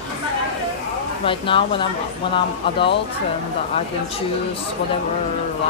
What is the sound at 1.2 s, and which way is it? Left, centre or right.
Speech, centre.